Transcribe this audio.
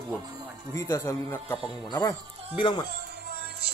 Tu hita saluhutna angka pangomoan. Apa? Bilang ma.